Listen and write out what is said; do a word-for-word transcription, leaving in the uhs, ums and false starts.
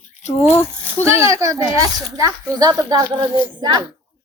Two সোজা দাঁড় করে দে। তুই যা, তো দাঁড় করে দে।